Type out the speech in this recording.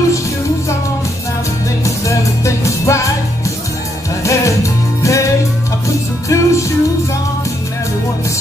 Shoes on, now everything's right. Hey, hey, I put some new shoes on and everyone's.